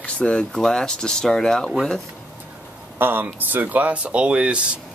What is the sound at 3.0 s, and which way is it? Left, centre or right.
Speech, right.